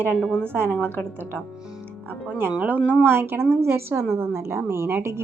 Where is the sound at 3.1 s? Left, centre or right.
Right.